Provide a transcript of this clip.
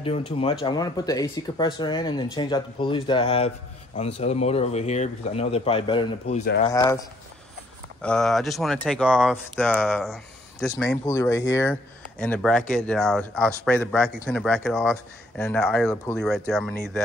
Doing too much. I want to put the AC compressor in and then change out the pulleys that I have on this other motor over here, because I know they're probably better than the pulleys that I have. I just want to take off this main pulley right here and the bracket. Then I'll spray the bracket, clean the bracket off, and then that idler pulley right there, I'm gonna need that.